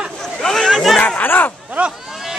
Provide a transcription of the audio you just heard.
Una, ano?